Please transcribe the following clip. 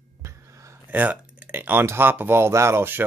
On top of all that, I'll show